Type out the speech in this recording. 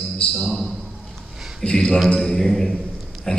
A song. If you'd like to hear it, I